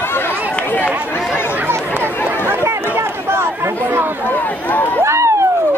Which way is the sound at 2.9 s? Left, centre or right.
Right.